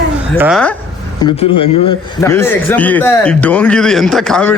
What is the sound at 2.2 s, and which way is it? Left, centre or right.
Speech, centre.